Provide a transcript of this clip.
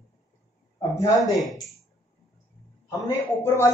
अब ध्यान दें, हमने ऊपर वाली।